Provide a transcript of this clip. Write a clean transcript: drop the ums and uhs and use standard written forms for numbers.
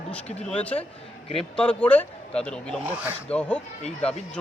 দুষ্কৃতী রয়েছে গ্রেপ্তার করে তাদের অবিলম্বে ফাঁসি দেওয়া হোক, এই দাবির জন্য।